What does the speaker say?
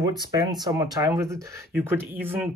Would spend some more time with it, you could even